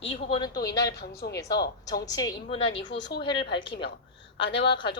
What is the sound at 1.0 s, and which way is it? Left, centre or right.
Speech, left.